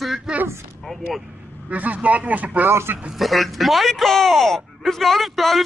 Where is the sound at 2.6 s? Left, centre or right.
Right.